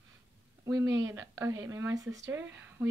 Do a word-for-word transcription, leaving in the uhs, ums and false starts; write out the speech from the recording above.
We made, okay, me and my sister, we